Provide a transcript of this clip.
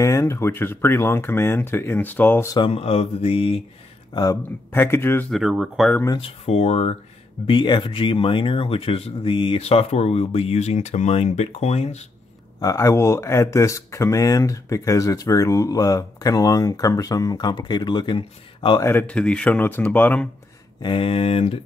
Which is a pretty long command to install some of the packages that are requirements for BFGMiner, which is the software we will be using to mine Bitcoins. I will add this command because it's very kind of long, cumbersome, and complicated looking. I'll add it to the show notes in the bottom, and